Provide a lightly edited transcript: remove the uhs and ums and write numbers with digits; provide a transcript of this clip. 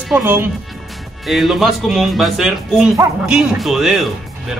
Espolón, lo más común va a ser un quinto dedo, ¿verdad?